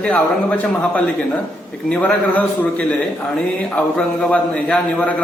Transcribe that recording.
औरंगाबादच्या महापालिकेनं एक निवारागृह सुरू केले आहे आणि औरंगाबाद ह्या निवारागृह.